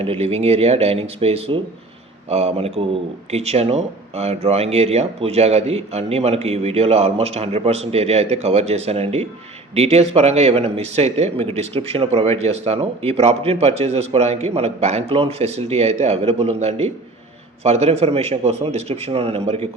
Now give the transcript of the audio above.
And living area, dining space, మనకు kitchen, drawing area, పూజా గది అన్నీ మనకి ఈ వీడియోలో ఆల్మోస్ట్ 100% ఏరియా అయితే కవర్ చేశానండి. డీటెయిల్స్ పరంగా ఏమైనా మిస్ అయితే మీకు డిస్క్రిప్షన్లో ప్రొవైడ్ చేస్తాను. ఈ ప్రాపర్టీని పర్చేస్ చేసుకోవడానికి మనకు bank loan facility అయితే అవైలబుల్ ఉందండి. ఫర్దర్ ఇన్ఫర్మేషన్ కోసం డిస్క్రిప్షన్లో ఉన్న నెంబర్కి.